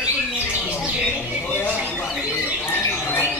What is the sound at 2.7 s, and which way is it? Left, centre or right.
Squawk, left.